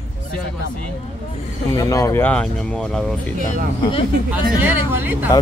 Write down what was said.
Sí, algo así. Mi novia, ay, mi amor, la Rosita. Así era, igualita.